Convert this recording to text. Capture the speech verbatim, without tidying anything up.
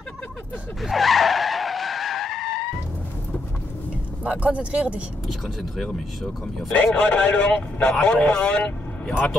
Mal, konzentriere dich. Ich konzentriere mich. So, komm hier. Lenkradhaltung, nach vorne fahren. Ja, doch.